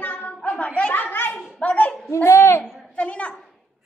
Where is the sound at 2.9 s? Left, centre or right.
Left.